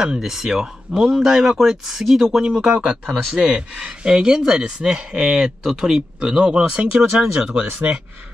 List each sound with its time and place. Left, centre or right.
0.0 s speech: centre
3.3 s speech: centre